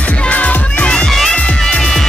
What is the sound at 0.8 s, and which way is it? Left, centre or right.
Music, centre.